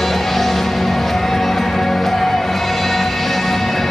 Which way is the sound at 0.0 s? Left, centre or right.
Centre.